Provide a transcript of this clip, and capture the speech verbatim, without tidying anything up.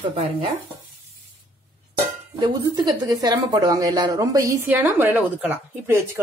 இப்ப பாருங்க, இந்த உதுத்துக்கிறதுக்கு சிரமப்படுவாங்க எல்லாரும். ரொம்ப ஈஸியான முறையில ஒதுக்கலாம். இப்படி வச்சுக்கணும்.